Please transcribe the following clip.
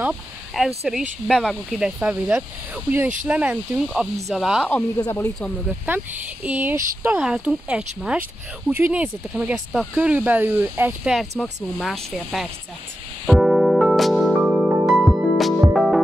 Nap. Először is bevágok ide egy felvételt, ugyanis lementünk a víz alá, ami igazából itt van mögöttem, és találtunk egymást, úgyhogy nézzétek meg ezt a körülbelül egy perc, maximum másfél percet.